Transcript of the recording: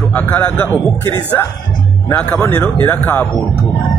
Akalaga obukkiriza n'akabonero era ka buntu.